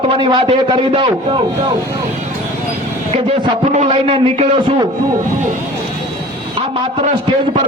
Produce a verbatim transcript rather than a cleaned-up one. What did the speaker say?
મહત્વની વાત એ કરી દઉં કે જે સપનું લઈને નીકળ્યો છું, આ માત્ર સ્ટેજ પર.